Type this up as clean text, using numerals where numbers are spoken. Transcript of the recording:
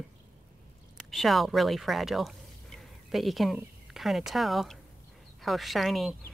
shell really fragile. But you can kind of tell how shiny.